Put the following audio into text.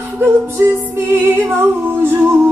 بجسمي موجوع.